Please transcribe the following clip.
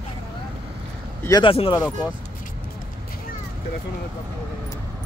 Y yo estoy haciendo las dos cosas. Teléfono de papá.